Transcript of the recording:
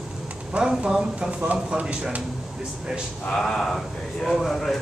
Confirm condition dispatch. Ah, okay, yeah. 400.